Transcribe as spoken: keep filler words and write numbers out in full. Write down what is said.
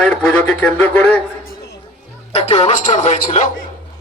পুজোকে কেন্দ্র করে একটি অনুষ্ঠান হয়েছিল।